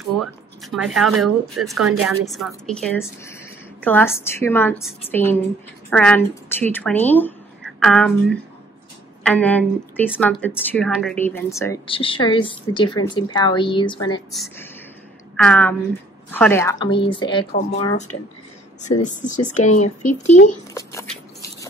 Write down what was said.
For my power bill that's gone down this month, because the last 2 months it's been around 220, and then this month it's 200 even. So it just shows the difference in power use when it's hot out and we use the aircon more often. So this is just getting a 50.